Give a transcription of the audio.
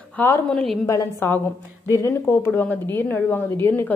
Hormonal imbalance ஆகும். திடீர்னு கோவப்படுவாங்க, திடீர்னு அழுவாங்க, திடீர்னு.